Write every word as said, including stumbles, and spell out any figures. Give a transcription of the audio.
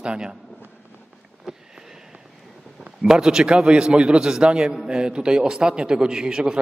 Bardzo ciekawe jest, moi drodzy, zdanie tutaj ostatnie tego dzisiejszego.